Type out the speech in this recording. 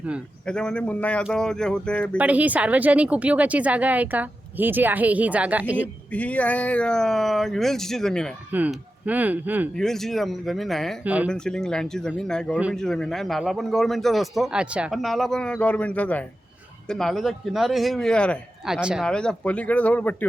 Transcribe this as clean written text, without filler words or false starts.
याच्यामध्ये मुन्ना यादव जे होते. पण ही सार्वजनिक उपयोगाची जागा आहे का, ही जी आहे ही जागा? ही आहे ULCची जमीन आहे. ULC जमीन आहे, अर्बन सिलिंग लँडची जमीन आहे, गव्हर्नमेंटची जमीन आहे. नाला पण गव्हर्नमेंटचाच असतो. पण नाला पण गव्हर्नमेंटचाच आहे. ते नाल्याच्या किनारे हे विहार आहे आणि नाल्याच्या पलीकडे झोपडपट्टी.